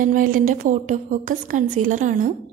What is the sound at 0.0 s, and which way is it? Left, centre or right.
A woman's voice, right.